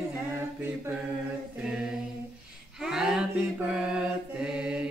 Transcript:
Happy birthday, happy birthday.